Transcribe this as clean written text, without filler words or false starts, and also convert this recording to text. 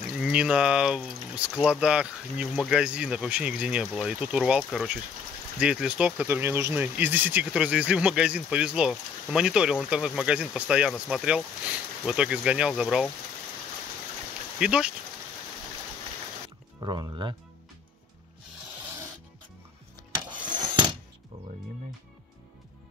Ни на складах, ни в магазинах, вообще нигде не было. И тут урвал, короче, 9 листов, которые мне нужны. Из 10, которые завезли в магазин, повезло. Мониторил интернет-магазин, постоянно смотрел. В итоге сгонял, забрал. И дождь. Ровно, да? С половиной.